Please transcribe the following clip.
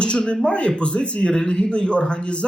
Що немає позиції релігійної організації.